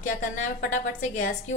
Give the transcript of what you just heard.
क्या करना है, फटाफट से गैस की।